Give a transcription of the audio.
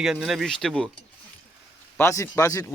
Kendine biçti bu. Basit basit.